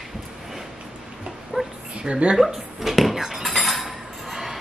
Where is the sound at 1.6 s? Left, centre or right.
Centre.